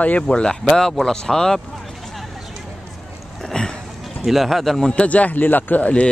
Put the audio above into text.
والأحباب والأصحاب إلى هذا المنتزه.